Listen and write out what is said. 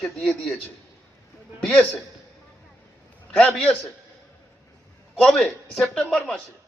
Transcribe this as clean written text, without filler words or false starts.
দিয়ে দিয়েছে বিএসএফ। হ্যাঁ, বিএসএফ। কবে? সেপ্টেম্বর মাসে।